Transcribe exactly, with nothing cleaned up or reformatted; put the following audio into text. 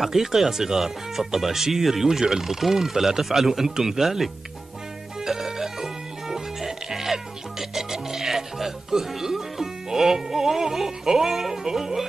حقيقة يا صغار، فالطباشير يوجع البطون، فلا تفعلوا أنتم ذلك.